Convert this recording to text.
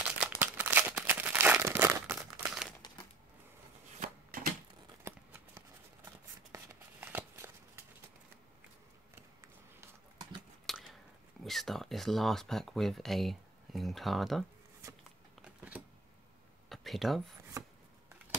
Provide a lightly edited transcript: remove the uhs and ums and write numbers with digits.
We start this last pack with a Nincada, a Pidove,